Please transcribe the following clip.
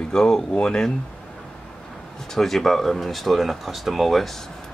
We go, warning. It tells you about installing a custom OS.